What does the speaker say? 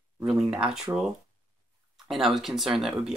really natural, and I was concerned that it would be